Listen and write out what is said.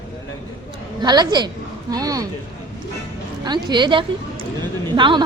ভালো লাগছে? আমি খেয়ে দেখি। ভাঙো।